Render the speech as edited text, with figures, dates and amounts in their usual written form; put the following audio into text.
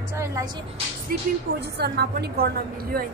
यसलाई चाहिँ स्लिपिङ पोजिसनमा पनि गर्न मिल्यो, होइन।